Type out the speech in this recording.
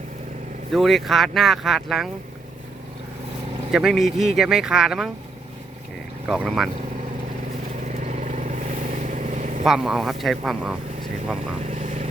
ดูดิขาดหน้าขาดหลัง จะไม่มีที่จะไม่ขาดแล้วมั้ง นี่กรอกน้ำมัน ความเอาครับใช้ความเอาใช้ความเอา